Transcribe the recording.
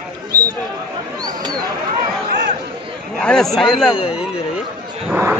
అదే సైడ్లో. ఏంది?